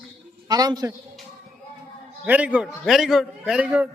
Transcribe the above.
आराम से। Very good, very good, very good.